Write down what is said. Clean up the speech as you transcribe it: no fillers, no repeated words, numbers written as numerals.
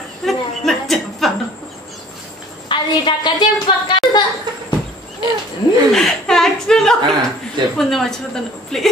నేను చెప్పను. అది టక్క చెప్పక్క. యాక్షన్ చెప్పు. ముందు మర్చిపోతాను ప్లీజ్.